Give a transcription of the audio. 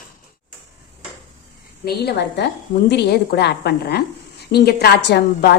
நெய்யில் வறுத்த முந்திரியை இது கூட ஆட் பண்ணுறேன். நீங்கள் திராட்சை,